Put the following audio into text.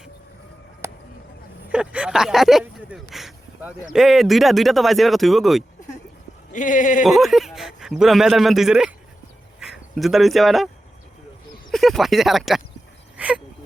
এ দুইটা দুইটা তো পাইছে, এবার থুইব কই? পুরো মেজারমেন্ট থুইছে রে, জুতার বেশি হয় না। পাইছে আরেকটা।